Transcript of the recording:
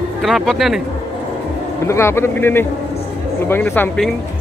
Knalpotnya nih. Bentuk knalpotnya begini nih. Lubangnya di samping.